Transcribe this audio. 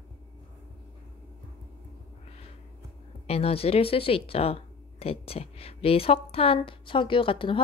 에너지를 쓸 수 있죠. 대체. 우리 석탄, 석유 같은